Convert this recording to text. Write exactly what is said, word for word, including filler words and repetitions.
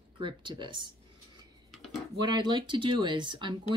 grip to this. What I'd like to do is I'm going